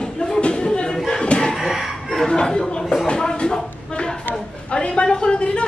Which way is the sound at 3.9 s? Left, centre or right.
Left.